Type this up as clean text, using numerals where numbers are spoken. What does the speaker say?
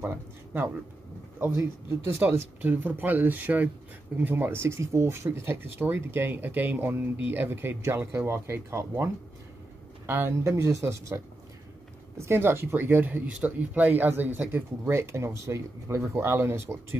Now, obviously, to start this, for the pilot of this show, we're going to be talking about the 64 Street Detective Story, a game on the Evercade Jaleco Arcade Cart 1. And let me just first say, this game's actually pretty good. You play as a detective called Rick, and obviously you play Rick or Alan. And it's got two